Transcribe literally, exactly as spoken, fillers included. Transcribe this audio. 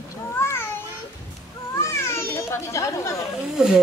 怖い。怖い。